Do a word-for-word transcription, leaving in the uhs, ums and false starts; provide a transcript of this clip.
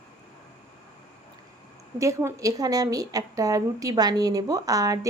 দেখুন, এখানে আমি একটা রুটি বানিয়ে নেব। আর